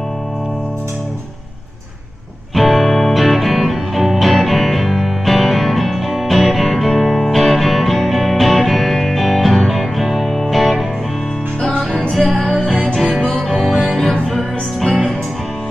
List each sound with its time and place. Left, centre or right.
2.5 s music: centre
12.1 s music: centre